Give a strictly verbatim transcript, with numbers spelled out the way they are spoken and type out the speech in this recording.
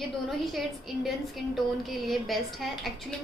ये दोनों ही shades Indian skin tone के लिए बेस्ट हैं। एक्चुअली।